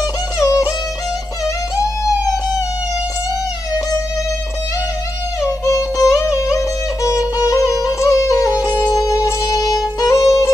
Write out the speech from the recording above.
(no speech)